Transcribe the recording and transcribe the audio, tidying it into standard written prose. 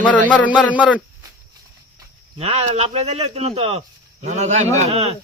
মারুন মারুন মারুন মারুন। না লাভ লাই দিলে তো। না না যাই।